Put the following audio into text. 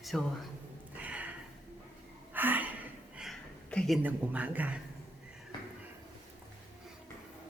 So, ay, kay gandang umaga.